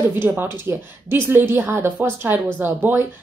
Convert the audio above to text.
A video about it here. This lady had the first child was a boy.